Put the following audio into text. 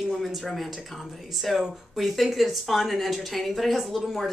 Women's romantic comedy. So we think that it's fun and entertaining, but it has a little more to